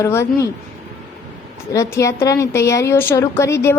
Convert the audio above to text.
પર્વની રથયાત્રાની તૈયારીઓ શરૂ કરી દેવા.